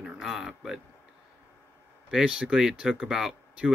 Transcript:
Or not, but basically it took about 2